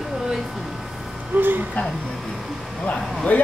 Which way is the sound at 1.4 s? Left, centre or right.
Right.